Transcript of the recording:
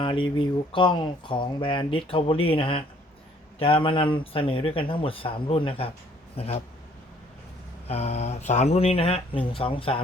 รีวิวกล้องของแบรนด์ Discovery นะฮะ จะมานำเสนอด้วยกันทั้งหมด 3 รุ่นนะครับ สามรุ่นนี้นะฮะ1 2 3